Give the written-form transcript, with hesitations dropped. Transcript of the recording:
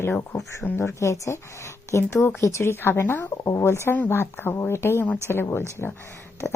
ছেলেও খুব সুন্দর খেয়েছে, কিন্তু ও খিচুড়ি খাবে না, ও বলছে আমি ভাত খাবো, এটাই আমার ছেলে বলছিল। তো।